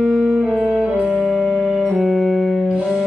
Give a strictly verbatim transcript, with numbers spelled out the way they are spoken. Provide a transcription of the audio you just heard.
(no speech)